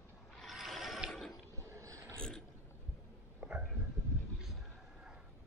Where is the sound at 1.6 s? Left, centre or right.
Right.